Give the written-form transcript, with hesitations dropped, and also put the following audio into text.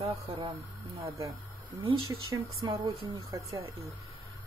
Сахара надо меньше, чем к смородине, хотя и